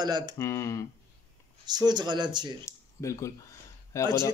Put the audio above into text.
غلط۔ سوچ غلط شیر۔ بالکل۔